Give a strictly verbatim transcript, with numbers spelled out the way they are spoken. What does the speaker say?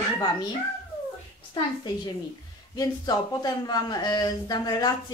Warzywami. Wstań z tej ziemi. Więc co, potem Wam e, zdam relację.